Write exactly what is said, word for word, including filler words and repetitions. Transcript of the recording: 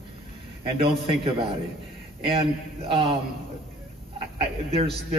And don't think about it. And um, I, I, there's,